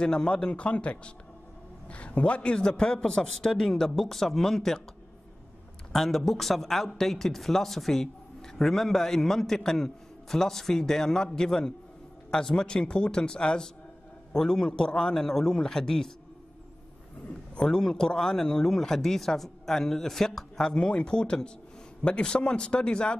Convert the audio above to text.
In a modern context. What is the purpose of studying the books of mantiq and the books of outdated philosophy? Remember, in mantiq and philosophy, they are not given as much importance as Ulum al-Quran and Ulum al-Hadith. Ulum al-Quran and Ulum al-Hadith and fiqh have more importance. But if someone studies out